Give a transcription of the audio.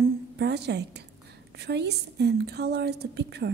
Project. Trace and color the picture.